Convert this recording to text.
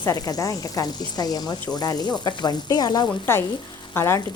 సరే కదా, ఇంకా కనిపిస్తాయేమో చూడాలి. ఒక 20 అలా ఉంటాయి. అలాంటిది.